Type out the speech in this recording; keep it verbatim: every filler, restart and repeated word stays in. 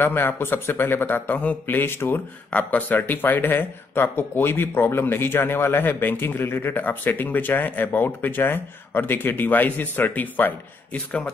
मैं आपको सबसे पहले बताता हूं, प्ले स्टोर आपका सर्टिफाइड है तो आपको कोई भी प्रॉब्लम नहीं जाने वाला है। बैंकिंग रिलेटेड आप सेटिंग में जाएं, अबाउट पे जाएं और देखिए device is certified, इसका मतलब।